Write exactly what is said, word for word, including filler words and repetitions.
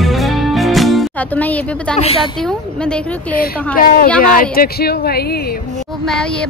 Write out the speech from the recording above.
हाँ, तो मैं ये भी बताना चाहती हूँ, मैं देख रही हूँ क्लियर कहाँ क्या हो गया चक्षु भाई। तो मैं ये।